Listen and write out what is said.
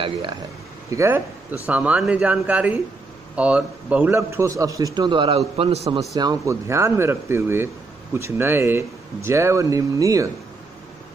गया है। ठीक है, तो सामान्य जानकारी और बहुलक ठोस अपशिष्टों द्वारा उत्पन्न समस्याओं को ध्यान में रखते हुए कुछ नए जैव निम्नीय।